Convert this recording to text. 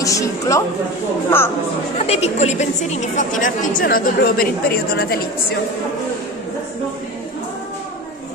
Ciclo, ma ha dei piccoli pensierini fatti in artigianato proprio per il periodo natalizio.